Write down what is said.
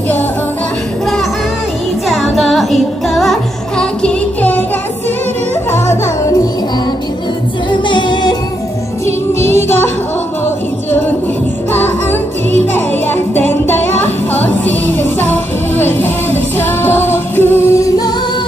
ような場合じゃないんだわ。吐き気がするほどにアミューズメ。君が思う以上に本気でやってんだよ。欲しいでしょ、増えてでしょ。僕の。